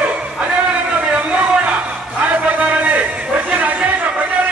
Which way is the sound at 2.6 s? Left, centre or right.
Right.